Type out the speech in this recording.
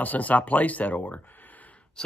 Since I placed that order.